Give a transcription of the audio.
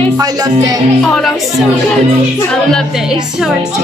I loved it. Oh, that was so good. I loved it. It's so